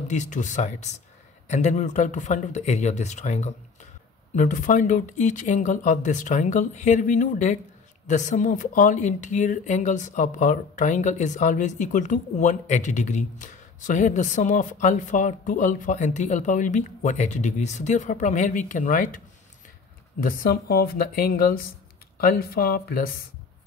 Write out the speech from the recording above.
These two sides, and then we'll try to find out the area of this triangle. Now to find out each angle of this triangle, here we know that the sum of all interior angles of our triangle is always equal to 180 degree. So here the sum of alpha, 2 alpha and 3 alpha will be 180 degrees. So therefore from here we can write the sum of the angles alpha plus